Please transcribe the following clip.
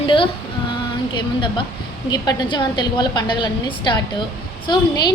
And ఇంకేముందబ్బా, ఇంక ఇప్పటి నుంచి మన తెలుగు వాళ్ళ పండుగలన్నీ స్టార్ట్. సో నేను.